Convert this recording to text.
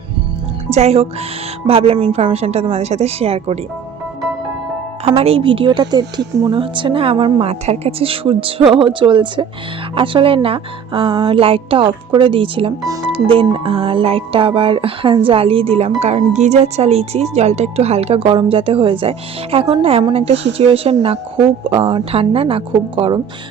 যাই হোক, ভাবলাম ইনফরমেশানটা তোমাদের সাথে শেয়ার করি। আমার এই ভিডিওটাতে ঠিক মনে হচ্ছে না আমার মাথার কাছে সূর্য চলছে, আসলে না, লাইটটা অফ করে দিয়েছিলাম, দেন লাইটটা আবার জ্বালিয়ে দিলাম, কারণ গিজার চালিয়েছি, জলটা একটু হালকা গরম যাতে হয়ে যায়। এখন না এমন একটা সিচুয়েশন, না খুব ঠান্ডা না খুব গরম।